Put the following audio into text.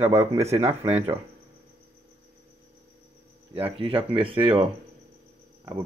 Trabalho eu comecei na frente, ó. E aqui já comecei, ó, a